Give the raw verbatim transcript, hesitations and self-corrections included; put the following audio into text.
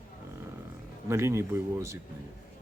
на лінії бойового зіткнення.